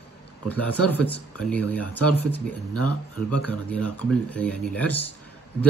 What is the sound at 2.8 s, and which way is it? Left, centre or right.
Speech, left.